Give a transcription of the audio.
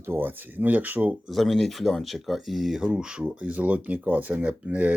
Ситуації. Ну, якщо замінити флянчика і грушу, і золотника, це не